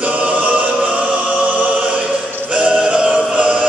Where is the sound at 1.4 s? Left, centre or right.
Right.